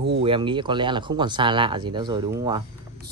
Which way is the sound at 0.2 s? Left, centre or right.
Centre.